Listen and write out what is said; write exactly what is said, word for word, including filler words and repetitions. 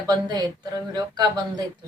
बंद आहेत, तर व्हिडिओ का बंद आहेत?